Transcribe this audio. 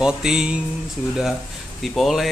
Coating, sudah dipoles.